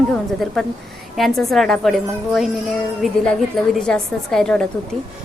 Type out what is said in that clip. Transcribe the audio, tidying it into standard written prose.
घेऊन जातील, पण यांचाच रडा पडे. मग वहिनीने विधीला घेतलं, विधी जास्तच काही रडत होती.